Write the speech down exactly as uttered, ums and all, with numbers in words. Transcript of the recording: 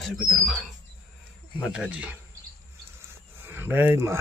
માતાજી, જય માં.